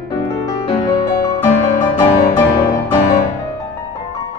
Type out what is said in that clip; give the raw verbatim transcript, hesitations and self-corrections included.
(no speech)